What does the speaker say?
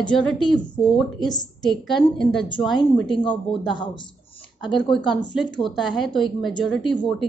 Majority vote is taken in the joint meeting of both the house. अगर कोई conflict होता है तो एक मेजोरिटी वोटिंग।